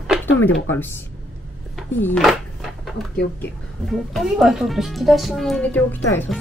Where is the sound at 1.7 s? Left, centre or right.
Centre.